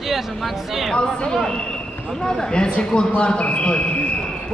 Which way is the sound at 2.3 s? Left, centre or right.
Centre.